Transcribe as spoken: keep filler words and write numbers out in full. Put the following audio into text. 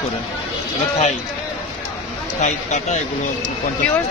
করে। এটা থাই, থাই কাটা, এগুলো পঞ্চাশ।